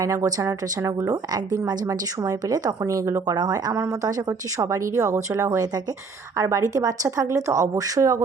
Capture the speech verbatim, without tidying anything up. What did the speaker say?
না গোছানো টোছানোগুলো একদিন মাঝে মাঝে সময় পেলে তখনই এগুলো করা হয়। আমার মতো আশা করছি সবারই অগোছালো হয়ে থাকে, আর বাড়িতে বাচ্চা থাকলে তো অবশ্যই।